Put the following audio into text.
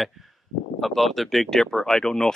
Above the Big Dipper. I don't know.